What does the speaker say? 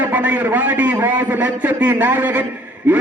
பனையூர் வாடி வாசல் லட்சத்தின் நாயகன்.